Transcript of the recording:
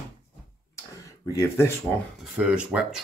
We give this one the first wet